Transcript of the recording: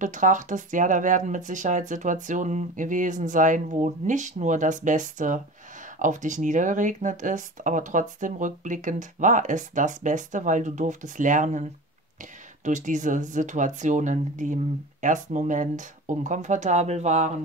Betrachtest, ja, da werden mit Sicherheit Situationen gewesen sein, wo nicht nur das Beste auf dich niedergeregnet ist, aber trotzdem rückblickend war es das Beste, weil du durftest lernen durch diese Situationen, die im ersten Moment unkomfortabel waren.